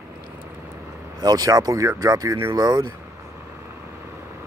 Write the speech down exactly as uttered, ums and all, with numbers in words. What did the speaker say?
El Chapo drop you a new load.